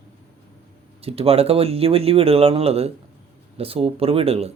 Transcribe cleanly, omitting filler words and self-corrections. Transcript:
ചുറ്റുപാടൊക്കെ വലിയ വലിയ വീടുകളാണുള്ളത്. നല്ല സൂപ്പർ വീടുകൾ.